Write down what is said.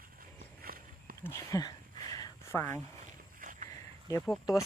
ฟาง เดี๋ยวพวกตัว